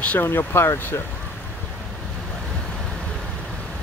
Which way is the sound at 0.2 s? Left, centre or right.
Left.